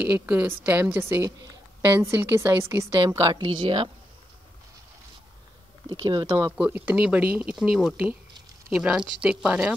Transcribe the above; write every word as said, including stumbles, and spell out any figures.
एक स्टेम, जैसे पेंसिल के साइज़ की स्टेम काट लीजिए आप। देखिए मैं बताऊं आपको, इतनी बड़ी इतनी मोटी ये ब्रांच देख पा रहे हैं आप।